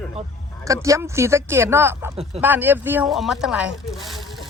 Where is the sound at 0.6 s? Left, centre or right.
Centre.